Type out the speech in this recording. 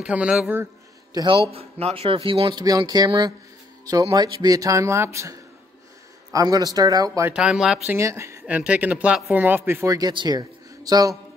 Coming over to help. Not sure if he wants to be on camera, so it might be a time lapse. I'm going to start out by time lapsing it and taking the platform off before he gets here. So.